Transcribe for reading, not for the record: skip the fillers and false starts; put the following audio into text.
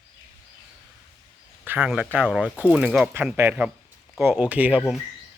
ข้างละ 900 คู่หนึ่งก็1,800ครับ ก็โอเคครับผม